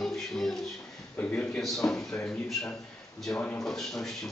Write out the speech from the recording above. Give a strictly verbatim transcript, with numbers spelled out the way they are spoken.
Śmierć. Tak wielkie są i tajemnicze działania opatrzności.